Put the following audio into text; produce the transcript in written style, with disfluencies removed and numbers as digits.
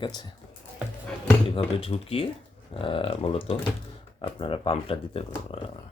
আছে, এভাবে ঢুকিয়ে মূলত আপনারা পাম্পটা দিতে।